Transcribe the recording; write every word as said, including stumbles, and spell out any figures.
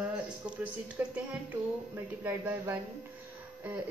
इसको प्रोसीड करते हैं। Two multiplied by one.